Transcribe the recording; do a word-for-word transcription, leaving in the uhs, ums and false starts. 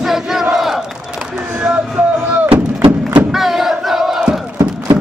宮沢。